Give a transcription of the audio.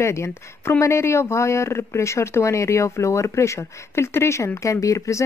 Gradient from an area of higher pressure to an area of lower pressure. Filtration can be represented.